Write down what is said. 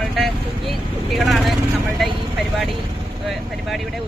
നമ്മളുടെ കുഞ്ഞി കുട്ടികളാണ് നമ്മളുടെ ഈ പരിപാടിയുടെ.